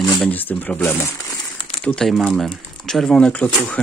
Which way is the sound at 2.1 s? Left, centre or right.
Centre.